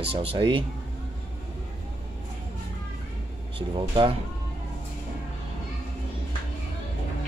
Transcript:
Ao sair. Se ele voltar.